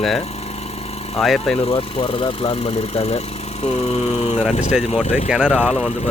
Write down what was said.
1500 watts போடுறதா plan பண்ணியிருக்காங்க. 2 stage motor. கிணறு ஆழம் வந்து.